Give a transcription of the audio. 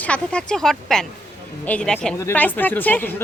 সাথে থাকছে hot pan. এই যে দেখেন, প্রাইস থাকছে।